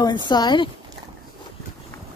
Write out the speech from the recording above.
Inside.